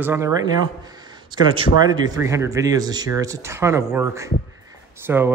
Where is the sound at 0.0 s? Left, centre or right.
Centre.